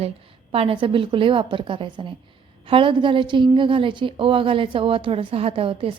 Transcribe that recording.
पाण्याचा बिलकुलही वापर करायचा नाही. हळद घालायची, हिंग घालायची, ओवा घालायचा. ओवा थोडासा हातावरती.